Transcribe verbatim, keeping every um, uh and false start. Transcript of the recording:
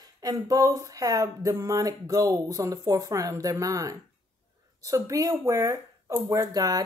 And both have demonic goals on the forefront of their mind. So be aware of where God